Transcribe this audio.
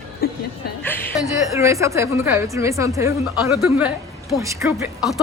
Yeter. Önce Rümeysa telefonu kaybetti. Rümeysa'nın telefonu aradım ve başka bir adam.